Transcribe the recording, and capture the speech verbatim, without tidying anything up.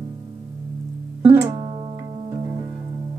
(no speech)